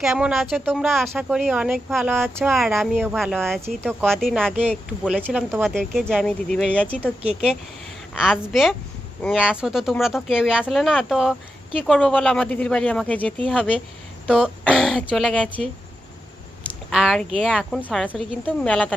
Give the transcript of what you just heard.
কেমন আছো তোমরা? আশা করি অনেক ভালো আছো, আর আমিও ভালো আছি। তো কদিন আগে একটু বলেছিলাম তোমাদেরকে যে আমি দিদি বাড়ি যাচ্ছি, তো কে কে আসবে আসো। তো তোমরা তো কেউই আসলে না, তো কি করবো বলো, আমার দিদির বাড়ি আমাকে যেতেই হবে। তো চলে গেছি, আর গিয়ে এখন সরাসরি কিন্তু মেলাতলা।